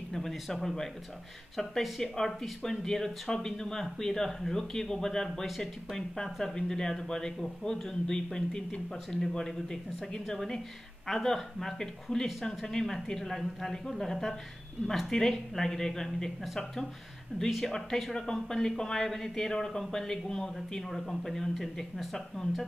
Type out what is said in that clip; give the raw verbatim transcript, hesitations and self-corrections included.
टिक्न पनि सफल भएको छ। सत्ताइस सय अडतिस पोइन्ट जेरो छ बिन्दुमा पुगेर रोकिएको बजार बैसठी पोइन्ट पाँच चार बिन्दुले आज बढेको हो, जुन दुई पोइन्ट तिन तिन पर्सेन्टले बढेको देख्न सकिन्छ भने आज मार्केट खुले सँगसँगै माथितिर लाग्न थालेको, लगातार माथितिरै लागिरहेको हामी देख्न सक्छौँ। दुई सय अट्ठाइसवटा कम्पनीले कमायो भने तेह्रवटा कम्पनीले गुमाउँदा तिनवटा कम्पनी अनचेन्ज देख्न सक्नुहुन्छ।